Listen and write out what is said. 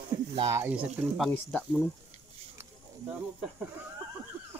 Lain sa ting pangisda mo no.